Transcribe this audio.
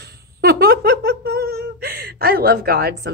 I love God sometimes.